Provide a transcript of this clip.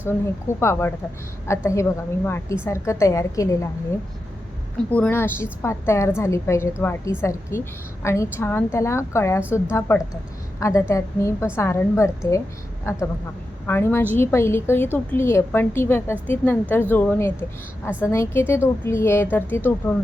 हे खूप आवडतात. आता हे बघा, मी वाटीसारखं तयार केलेलं आहे. पूर्ण अशीच पात तयार झाली पाहिजेत वाटीसारखी आणि छान त्याला कळ्यासुद्धा पडतात. आता त्यात मी सारण भरते. आता बघा, आणि माझी ही पहिली कळी तुटली आहे, पण ती व्यवस्थित नंतर जुळून येते. असं नाही की ते तुटली आहे तर ती तुटून.